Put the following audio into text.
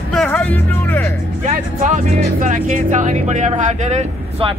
Man, how you do that? You guys have taught me it, said I can't tell anybody ever how I did it, so I